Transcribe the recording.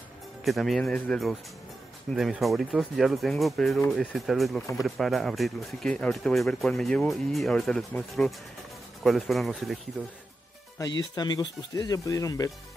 que también es de mis favoritos. Ya lo tengo, pero ese tal vez lo compre para abrirlo. Así que ahorita voy a ver cuál me llevo y ahorita les muestro cuáles fueron los elegidos. Ahí está, amigos, ustedes ya pudieron ver.